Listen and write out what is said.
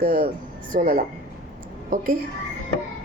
சொல்லலாம். ஓகே.